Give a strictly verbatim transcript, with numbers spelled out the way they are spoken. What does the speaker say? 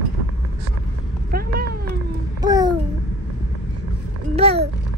Boo. Boo.